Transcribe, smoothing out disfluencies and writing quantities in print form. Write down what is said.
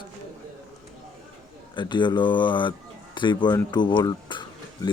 এটি হলো 3.2 ভোল্ট।